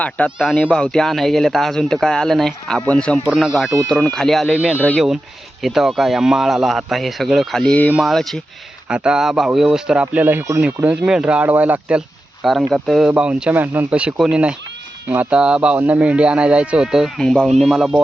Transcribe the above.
घाटात आणि भाऊ ते आणाय गेले तर अजून तर काय आलं नाही. आपण संपूर्ण घाट उतरून खाली आलोय मेंढरं घेऊन. हे तर का या माळाला आता हे सगळं खाली माळाची. आता भाऊ व्यवस्था आपल्याला इकडून इकडूनच मेंढरं अडवायला लागतील, कारण का तर भाऊंच्या मेंढरांपाशी कोणी नाही. मग आता भाऊंना मेंढी आणायला जायचं होतं, मग भाऊंनी मला.